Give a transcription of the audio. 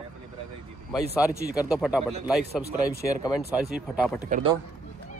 भाई सारी चीज़ कर दो फटाफट, like subscribe share comment सारी चीज़ फटाफट कर दो।